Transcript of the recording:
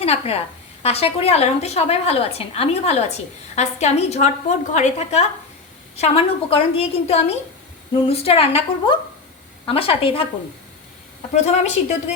আপনারা? আশা করি আল্লাহর রহমতে সবাই ভালো আছেন, আমিও ভালো আছি। আজকে আমি ঝটপট ঘরে থাকা সামান্য উপকরণ দিয়ে কিন্তু আমি নুডলসটা রান্না করব। আমার সাথেই থাকুন। প্রথমে আমি সিদ্ধ।